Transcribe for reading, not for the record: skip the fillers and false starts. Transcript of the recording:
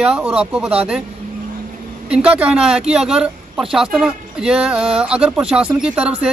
और आपको बता दें, इनका कहना है कि अगर प्रशासन की तरफ से।